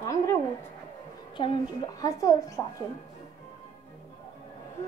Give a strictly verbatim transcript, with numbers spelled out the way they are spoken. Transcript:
Am greuț. Challenge. Hai să-l facem.